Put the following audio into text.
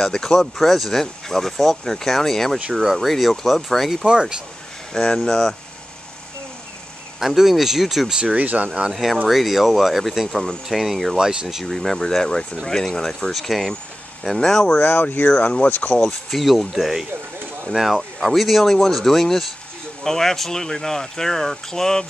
The club president of the Faulkner County Amateur Radio Club, Frankie Parks. And I'm doing this YouTube series on ham radio, everything from obtaining your license. You remember that right from the beginning when I first came. And now we're out here on what's called Field Day. Now, are we the only ones doing this? Oh, absolutely not. There are clubs.